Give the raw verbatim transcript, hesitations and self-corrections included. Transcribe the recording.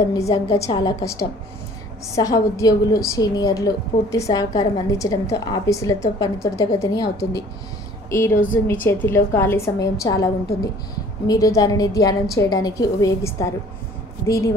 నిజంగా చాలా కష్టం. సహ ఉద్యోగులు, సీనియర్లు పూర్తి సహకారం అందించడంతో ఆఫీసులతో పని త్వరితగతిని అవుతుంది. ఈరోజు మీ చేతిలో ఖాళీ సమయం చాలా ఉంటుంది. మీరు దానిని ధ్యానం చేయడానికి ఉపయోగిస్తారు. దీని.